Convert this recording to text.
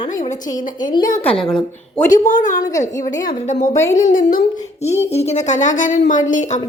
ഇവിടെ ചെയ്യുന്ന എല്ലാ കലകളും. ഒരുപാട് ആളുകൾ ഇവിടെ അവരുടെ മൊബൈലിൽ നിന്നും ഈ ഇരിക്കുന്ന കലാകാരന്മാരിലെ.